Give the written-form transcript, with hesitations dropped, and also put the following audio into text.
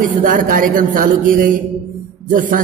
सुधार कार्यक्रम चालू किए गए, जो।